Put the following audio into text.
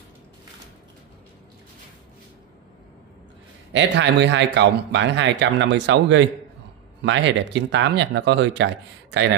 S22 cộng bản 256GB, máy thì đẹp 98 nha, nó có hơi trầy. Cây này.